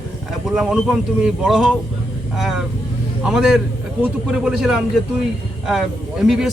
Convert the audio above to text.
বললাম, অনুপম তুমি বড় হও। আমাদের কৌতুক করে বলেছিলাম যে তুই এমবিবিএস।